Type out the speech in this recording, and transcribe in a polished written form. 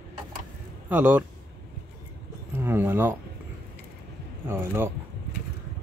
Alors voilà voilà.